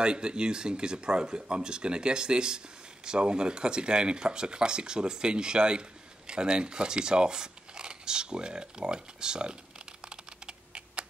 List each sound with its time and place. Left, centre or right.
0.0 s speech: centre